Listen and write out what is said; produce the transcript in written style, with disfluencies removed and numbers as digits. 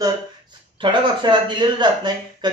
ठळक अक्षरात दिलेलं जात नाही.